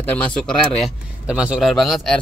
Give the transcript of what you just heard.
Termasuk rare ya, termasuk rare banget.